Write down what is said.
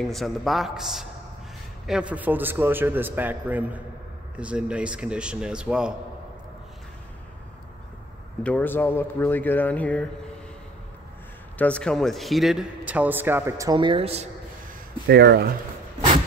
On the box. And for full disclosure, this back rim is in nice condition as well. Doors all look really good on here. Does come with heated telescopic tow mirrors. They are a